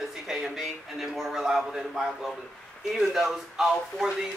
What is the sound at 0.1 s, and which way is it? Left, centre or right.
Speech, centre.